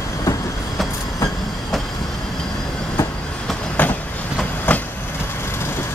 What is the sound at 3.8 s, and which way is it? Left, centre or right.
Train, left.